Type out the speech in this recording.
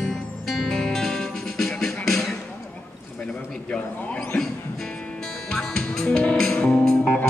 ทำไมเราไม่เพลงยอม